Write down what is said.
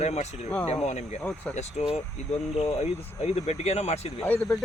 ಮಾಡಿಸಿದ್ವಿ demo ನಿಮಗೆ. ಹೌದು sir. ಎಷ್ಟು, ಇದೊಂದು ಐದು ಬೆಡ್ಗೇನೋ ಮಾಡಿಸಿದ್ವಿ. 5 ಬೆಡ್.